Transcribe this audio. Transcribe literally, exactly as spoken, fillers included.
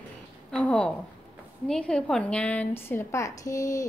โอ้โห นี่คือผลงานศิลปะที่